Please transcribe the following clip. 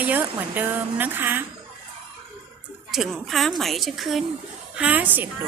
เยอะเหมือนเดิมนะคะ ถึงผ้าไหมจะขึ้น 50 หรือ